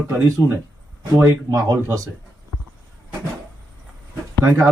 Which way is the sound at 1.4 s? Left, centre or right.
Right.